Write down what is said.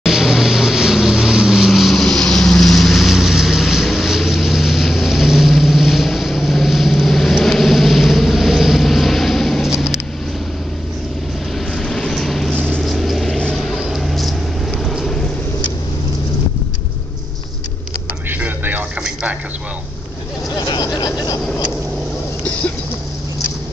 I'm assured they are coming back as well.